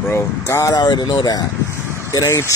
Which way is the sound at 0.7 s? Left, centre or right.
Left.